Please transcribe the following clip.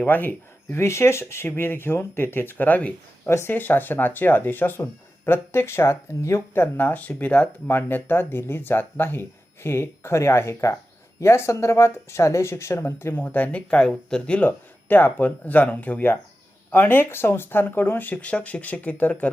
ही विशेष शिबिर घेऊन तेथेच करावी असे शासनाचे आदेश असून प्रत्यक्षात नियुक्त्यांना शिबिरात मान्यता दिली जात नाही, हे खरे आहे का? या संदर्भात शालेय शिक्षण मंत्री महोदयांनी काय उत्तर दिलं ते आपण जाणून घेऊया. अनेक संस्थांकडून शिक्षक शिक्षकेतर.